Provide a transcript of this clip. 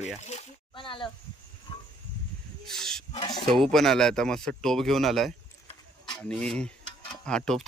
पण आलं. सऊ पण आलाय आता, मस्त टोप घेऊन आलाय आणि हा टोप.